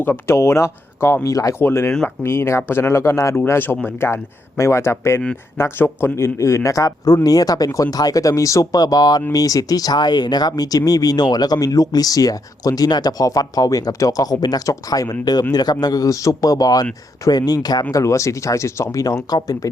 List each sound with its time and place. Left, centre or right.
0.0 s speech: left
1.6 s speech: left
17.9 s speech: left